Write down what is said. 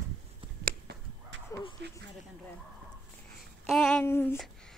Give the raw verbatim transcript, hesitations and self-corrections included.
No era tan real. En.